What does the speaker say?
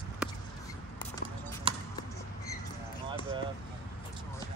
My bad.